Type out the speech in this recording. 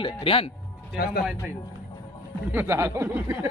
Rihan.